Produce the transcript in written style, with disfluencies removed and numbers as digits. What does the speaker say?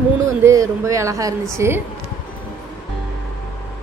மூணு வந்து ரொம்பவே அழகாக இருந்துச்சு.